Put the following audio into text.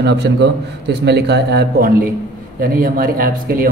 Option को, तो इसमें लिखा है ऐप ओनली, यानी ये हमारी ऐप्स के लिए।